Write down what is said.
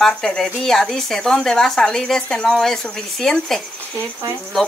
Parte de día, dice, ¿dónde va a salir? Este no es suficiente. Sí, pues. Lo